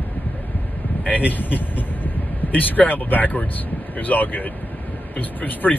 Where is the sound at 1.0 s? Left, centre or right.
Left.